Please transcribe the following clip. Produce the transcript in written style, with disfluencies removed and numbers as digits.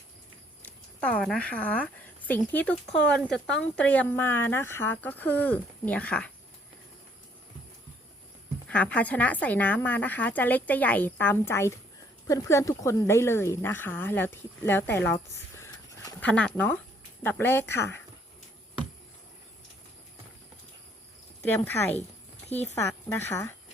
ต่อนะคะ สิ่งที่ทุกคนจะต้องเตรียมมานะคะก็คือเนี่ยค่ะ หาภาชนะใส่น้ำมานะคะ จะเล็กจะใหญ่ตามใจเพื่อนๆทุกคนได้เลยนะคะ แล้วแต่เรา ถนัดเนาะดับแรกค่ะ เตรียมไข่ที่ฟักนะคะ